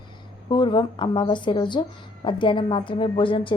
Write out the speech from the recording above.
పూర్వం అమావాస్య రోజు మధ్యాహ్నం మాత్రమే భోజనం.